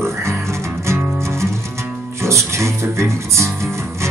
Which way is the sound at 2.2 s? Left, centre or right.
Right.